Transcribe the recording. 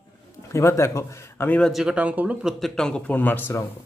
এবার দেখো, আমি এবার যে কটা অঙ্ক বলবো প্রত্যেকটা অঙ্ক 4 মার্কসের অঙ্ক।